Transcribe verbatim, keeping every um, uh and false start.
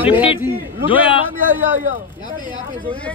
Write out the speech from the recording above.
Repeat Zoya.